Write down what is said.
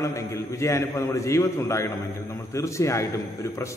എങ്കിൽ, വിജയാനുഭവം നമ്മുടെ ജീവിതത്തിൽ ഉണ്ടാകണമെങ്കിൽ നമ്മൾ തീർച്ചയായിട്ടും ഒരു പ്രശ്നം